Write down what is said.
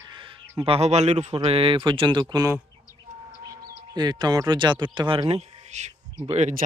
বাহুবলীর উপরে এ পর্যন্ত কোনো এই টমেটোর জাত উঠতে পারেনি।